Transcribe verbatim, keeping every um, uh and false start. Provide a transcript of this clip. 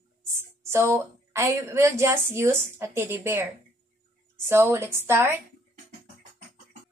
So I will just use a teddy bear. So let's start.